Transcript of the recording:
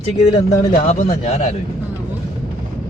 ഇതിൽ എന്താണ് ലാഭം എന്നാ ഞാൻ ആലോചിക്കുന്നത്.